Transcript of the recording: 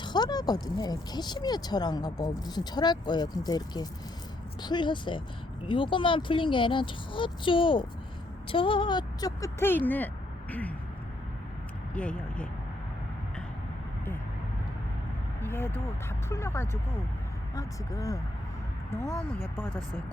철화거든요. 캐시미어 철화인가 뭐 무슨 철화일 거예요. 근데 이렇게 풀렸어요. 요거만 풀린 게 아니라 저쪽 끝에 있는 얘요, 얘. 예. 얘도 다 풀려가지고 지금 너무 예뻐졌어요.